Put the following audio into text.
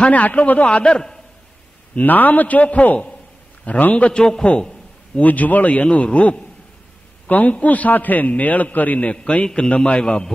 અને આટલો બધો આદર, નામ ચોખ્ખો, રંગ ચોખ્ખો, ઉજ્જવળ એનું રૂપ, કંકુ સાથે મેળ કરીને કંઈક નમાવ્યા.